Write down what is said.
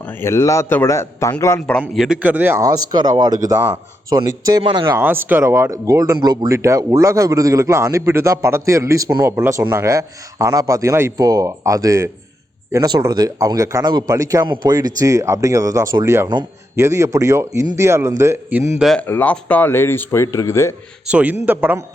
எல்லாத்த விட தங்கலான் படம் எடுக்கிறதே ஆஸ்கர் அவார்டுக்கு தான். ஸோ நிச்சயமாக நாங்கள் Oscar award, golden Globe உள்ளிட்ட உலக விருதுகளுக்கெல்லாம் அனுப்பிட்டு தான் படத்தையே ரிலீஸ் பண்ணுவோம் அப்படிலாம் சொன்னாங்க. ஆனால் பார்த்தீங்கன்னா இப்போது அது என்ன சொல்கிறது, அவங்க கனவு பழிக்காமல் போயிடுச்சு அப்படிங்கிறத தான் சொல்லி ஆகணும். எது எப்படியோ இந்தியாவிலேருந்து இந்த லாஃப்டா லேடிஸ் போயிட்டுருக்குது. ஸோ இந்த படம்.